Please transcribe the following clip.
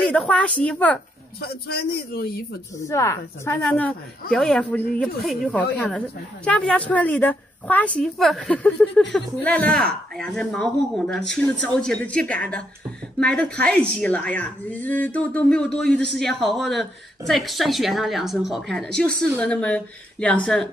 里的花媳妇儿。穿那种衣服是吧？穿上那表演服就一配就好看了。是家不家村里的花媳妇儿？回来了，哎呀，这忙哄哄的，去了着急的急赶的，买的太急了，哎呀，这都没有多余的时间，好好的再选上两身好看的，就试了那么两身。